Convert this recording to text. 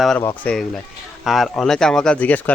আবার বক্সে এগুলাই। আর অনেকে আমাকে জিজ্ঞেস করে।